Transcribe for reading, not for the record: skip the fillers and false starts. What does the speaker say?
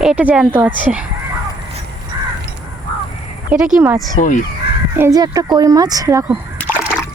এটা জ্যান্ত আছে। এটা কি মাছ? কই। এই যে একটা কই মাছ, রাখো।